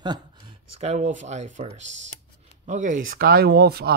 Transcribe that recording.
Skywolf Eye first. Okay, Skywolf